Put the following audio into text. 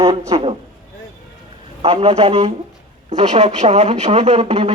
ছিল। আমরা জানি যেসব শহীদের বিনিময়ে।